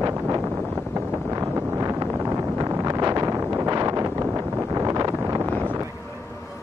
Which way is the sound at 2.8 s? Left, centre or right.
Right.